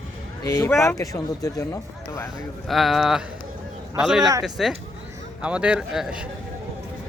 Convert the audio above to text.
এই পার্কের সৌন্দর্যের জন্য। ভালোই লাগতেছে আমাদের।